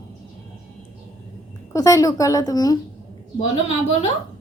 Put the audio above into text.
কোথায় লুকালা তুমি? বলো মা, বলো।